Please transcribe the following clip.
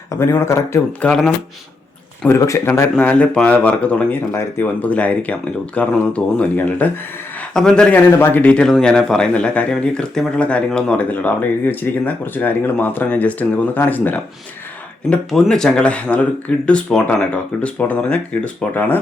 അപ്പോൾ എനിക്കൂടെ കറക്റ്റ് ഉദ്ഘാടനം ഒരുപക്ഷെ 2004 വർക്ക് തുടങ്ങി 2009 ഇതിന്റെ ഉദ്ഘാടനം എന്ന് തോന്നുന്നു എനിക്ക് കണ്ടിട്ട്. അപ്പോൾ എന്തായാലും ഞാനിതിന്റെ ബാക്കി ഡീറ്റെയിൽ ഒന്നും ഞാൻ പറയുന്നില്ല. കാര്യം എനിക്ക് കൃത്യമായിട്ടുള്ള കാര്യങ്ങളൊന്നും അറിയത്തില്ല കേട്ടോ. അവിടെ എഴുതി വെച്ചിരിക്കുന്ന കുറച്ച് കാര്യങ്ങൾ മാത്രം ഞാൻ ജസ്റ്റ് നിങ്ങൾക്കൊന്ന് കാണിച്ചു തരാം. എന്റെ പൊന്ന് ചങ്കളെ, നല്ലൊരു കിഡ് സ്പോട്ടാണ് കേട്ടോ. കിഡ് സ്പോട്ട് എന്ന് പറഞ്ഞാൽ കിഡ് സ്പോട്ടാണ്.